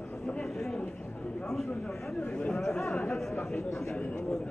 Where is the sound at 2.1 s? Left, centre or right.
Centre.